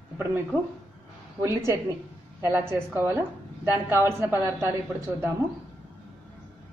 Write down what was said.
ఇప్పుడు మీకు ఉల్లి చట్నీ ఎలా చేసుకోవాలో దానికి కావాల్సిన పదార్థాలు ఇప్పుడు చూద్దాము.